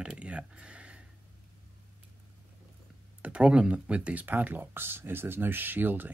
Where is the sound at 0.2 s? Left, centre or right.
Centre.